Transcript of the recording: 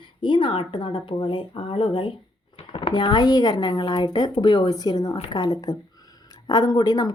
ഈ നാട്ടുനടപ്പുകളെ ആളുകൾ ന്യായീകരണങ്ങളായിട്ട് ഉപയോഗിച്ചിരുന്നു അക്കാലത്ത്. അതും കൂടി നമുക്ക്.